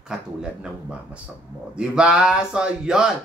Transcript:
Katulad ng Mama Sam mo. Diba? So, yon.